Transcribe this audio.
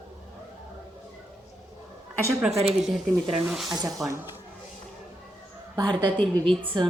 अशा प्रकारे विद्यार्थी मित्रांनो, आज आपण भारतातील विविध सण.